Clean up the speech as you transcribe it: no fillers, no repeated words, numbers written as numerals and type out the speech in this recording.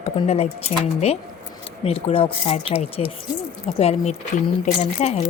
తప్పకుండా లైక్ చేయండి. మీరు కూడా ఒకసారి ట్రై చేసి ఒకవేళ మీరు తినుంటే కనుక ఎలా.